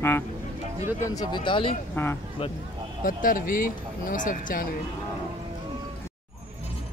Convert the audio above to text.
हाँ। 0342। हाँ। 72 20 995।